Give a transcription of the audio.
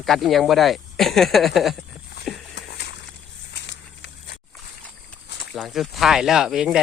กัดอีหยังบ่ได้ หลังสุดท้ายแล้ว เป็นจั่งใด